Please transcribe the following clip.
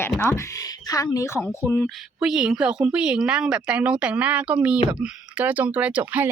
นเนาะข้างนี้ของคุณผู้หญิงเผื่อคุณผู้หญิงนั่งแบบแต่งนงแต่งหน้าก็มีแบบกระจกให้.